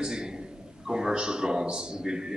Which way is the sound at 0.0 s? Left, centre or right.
Centre.